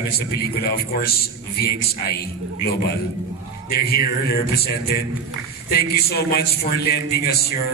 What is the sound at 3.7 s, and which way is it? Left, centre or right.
A man's voice, left.